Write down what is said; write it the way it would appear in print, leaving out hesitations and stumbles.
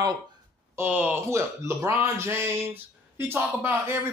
who else? LeBron James. He talk about everybody.